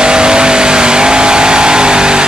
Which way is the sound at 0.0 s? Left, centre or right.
Right.